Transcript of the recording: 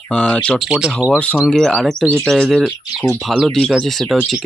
চটপটে হওয়ার সঙ্গে আরেকটা যেটা এদের খুব ভালো দিক আছে, সেটা হচ্ছে।